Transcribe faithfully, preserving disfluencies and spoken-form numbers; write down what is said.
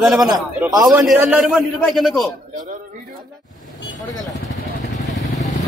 ആ വണ്ടി എല്ലാരും വണ്ടിയുടെ ബാക്കിൽ നിൽക്കോ.